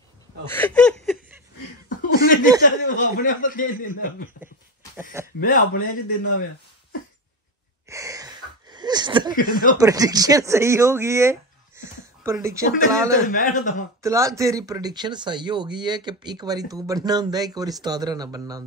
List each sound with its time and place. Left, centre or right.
0.5 s speech: centre
1.9 s chuckle: left
2.9 s speech: left
5.4 s speech: left
7.9 s wheeze: centre
9.3 s speech: left
9.8 s speech: centre
13.3 s speech: left
14.0 s speech: centre